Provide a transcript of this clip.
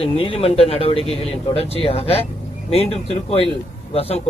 நீதிமன்ற நடவடிக்கைகளின் தொடர்ச்சியாக மீண்டும் திருக்கோயில் வசம்.